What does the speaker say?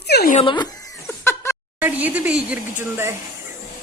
Oynayalım. 7 beygir gücünde.